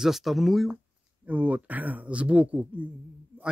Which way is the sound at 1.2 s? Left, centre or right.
Right.